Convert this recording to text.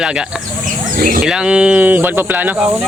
Alaga. Ilang buwan po plano?